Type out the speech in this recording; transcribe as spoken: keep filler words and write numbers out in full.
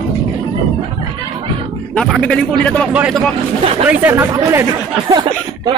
Napakagaling po nila tumakbo. Ito po, racer, napakatulad.